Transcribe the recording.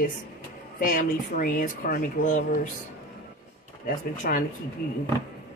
Family, friends, karmic lovers that's been trying to keep you.